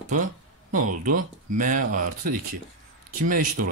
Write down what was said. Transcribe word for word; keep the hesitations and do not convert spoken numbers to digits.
Ne oldu? M artı iki. Kime eşit olacak?